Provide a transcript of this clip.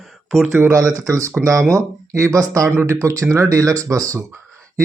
పూర్తి వివరాలు అయితే తెలుసుకుందాము. ఈ బస్ తాండూరు డిపోకి చెందిన డీలక్స్ బస్సు.